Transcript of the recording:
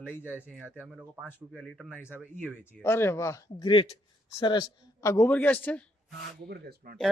લઈ જાય છે અહીંયાથી. અમે લોકો 5 રૂપિયા લીટરના હિસાબે ઈ વેચીએ. અરે વાહ, ગ્રેટ, સરસ. આ ગોબર ગેસ છે? હા, ગોબર ગેસ પ્લાન્ટ.